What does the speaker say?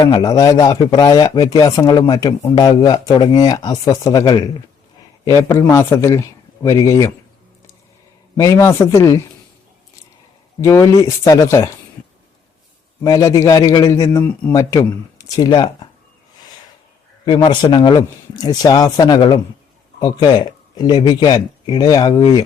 അതായത് അഭിപ്രായ വ്യത്യാസങ്ങളും മറ്റും ഉണ്ടാകുക തുടങ്ങിയ അസ്വസ്ഥതകൾ ഏപ്രിൽ മാസത്തിൽ വരികയും മെയ് മാസത്തിൽ ജോലി സ്ഥലത്ത് മേലധികാരികളിൽ നിന്നും മറ്റും ചില വിമർശനങ്ങളും ശാസനകളും ഒക്കെ ലഭിക്കാൻ ഇടയാകുകയും.